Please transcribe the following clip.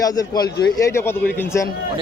পেঁয়াজের কোয়ালিটি এইটা কত করে কিনছেন?